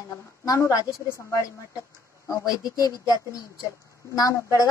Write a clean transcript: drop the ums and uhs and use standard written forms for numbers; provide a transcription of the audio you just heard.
ನಮಃ. ನಾನು ರಾಜೇಶ್ವರಿ ಸಂಬಾಳಿ ಮಠ, ವೈದ್ಯಕೀಯ ವಿದ್ಯಾರ್ಥಿನಿ, ಇಂಚಲ್. ನಾನು ಬೆಳಗಾವಿ.